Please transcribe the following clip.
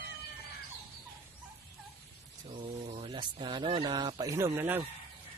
So last na ano, napainom na lang.